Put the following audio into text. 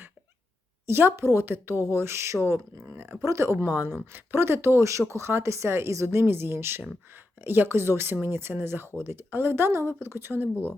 Я проти того, що проти обману, проти того, що кохатися із одним і з іншим. Якось зовсім мені це не заходить. Але в даному випадку цього не було.